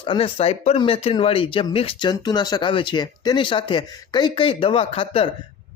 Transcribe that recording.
અને સાયપરમેથ્રિનવાળી જે મિક્સ જંતુનાશક આવે છે તેની સાથે કઈ કઈ દવા ખાતર.